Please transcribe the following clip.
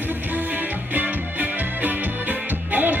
A ver.